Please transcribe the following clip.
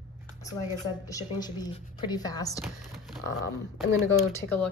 So like I said, the shipping should be pretty fast. I'm gonna go take a look.